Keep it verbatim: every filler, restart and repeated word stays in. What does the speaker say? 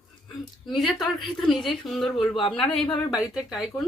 নিজের তরকারি তো নিজেই সুন্দর বলবো। আপনারা এইভাবে বাড়িতে ট্রাই করুন।